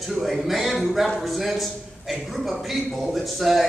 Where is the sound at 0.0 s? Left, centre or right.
Centre.